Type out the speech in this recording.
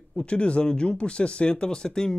Utilizando de 1 por 60, você tem